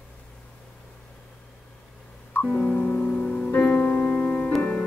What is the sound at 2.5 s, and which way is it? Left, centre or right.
Music, centre.